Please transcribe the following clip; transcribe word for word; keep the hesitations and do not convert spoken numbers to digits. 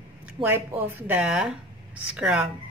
Wipe off the scrub.